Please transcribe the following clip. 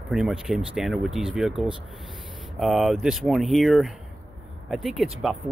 Pretty much came standard with these vehicles. This one here, I think it's about